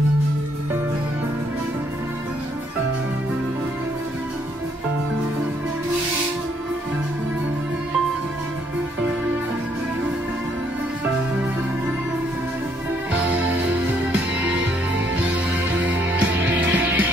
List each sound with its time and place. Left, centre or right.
13.3 s music: right
13.8 s music: centre
15.8 s music: centre